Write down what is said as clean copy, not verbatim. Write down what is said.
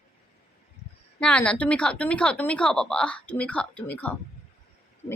না না, তুমি খাও, তুমি খাও, তুমি খাও বাবা, তুমি খাও, তুমি খাও। তুমি।